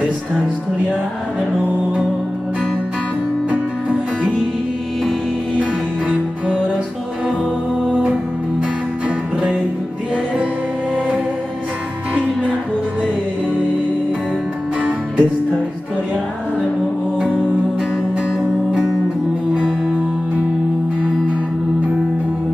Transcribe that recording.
Esta historia de amor y de un corazón, un rey, un 10, y me acordé de esta historia de amor.